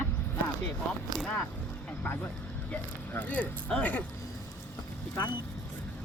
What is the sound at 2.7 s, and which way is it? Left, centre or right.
Speech, centre.